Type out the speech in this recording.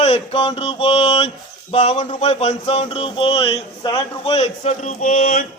51 रुपये, 52 रुपये, 55 रुपये, 60 रुपये, 61 रुपये.